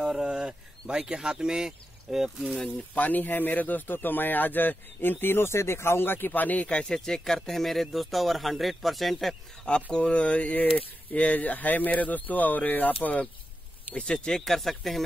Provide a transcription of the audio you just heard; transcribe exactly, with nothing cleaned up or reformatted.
और भाई के हाथ में पानी है मेरे दोस्तों। तो मैं आज इन तीनों से दिखाऊंगा कि पानी कैसे चेक करते हैं मेरे दोस्तों। और हंड्रेड परसेंट आपको ये ये है मेरे दोस्तों, और आप इसे चेक कर सकते हैं।